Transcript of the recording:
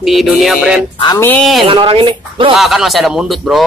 Di dunia brand. Amin. Dengan orang ini. Bro. Ah, kan masih ada Mundut, bro.